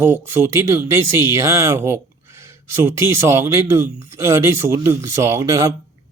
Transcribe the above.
6สูตรที่1ได้4 5 6สูตรที่2ได้1ได้0 1 2นะครับ